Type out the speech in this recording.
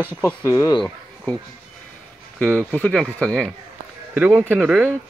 시퍼스 그 구슬이랑 비슷하네. 드래곤 캐논을.